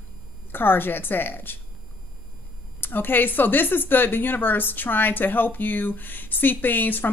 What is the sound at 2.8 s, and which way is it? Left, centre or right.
Speech, left.